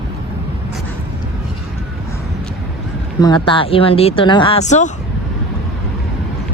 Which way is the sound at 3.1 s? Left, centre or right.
Centre.